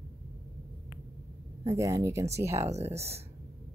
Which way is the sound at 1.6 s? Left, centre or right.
Centre.